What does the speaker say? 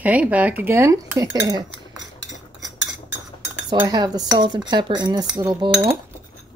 Okay, back again. So I have the salt and pepper in this little bowl.